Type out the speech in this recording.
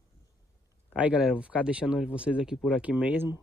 Aí, galera, vou ficar deixando vocês aqui por aqui mesmo.